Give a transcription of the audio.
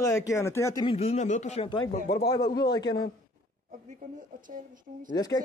Udadreagerende. Det her, det er min vidne og medpatienter, ikke? Hvor har jeg været udadreagerende hen? Og vi går ned og taler på stuen. Jeg skal ikke.